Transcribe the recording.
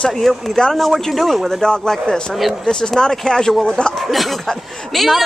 So you got to know what you're doing with a dog like this. I mean, this is not a casual adoption. No. Maybe not.